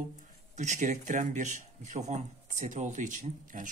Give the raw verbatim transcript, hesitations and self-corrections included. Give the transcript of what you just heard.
Güç gerektiren bir mikrofon seti olduğu için yani.